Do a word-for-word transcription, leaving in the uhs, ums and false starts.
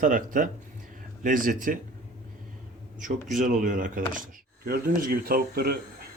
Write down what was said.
Da lezzeti çok güzel oluyor arkadaşlar. Gördüğünüz gibi tavukları.